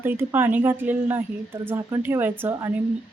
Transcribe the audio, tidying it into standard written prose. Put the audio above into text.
आता इथे पाणी घातलेलं नाही, तर झाकण ठेवायचं आणि.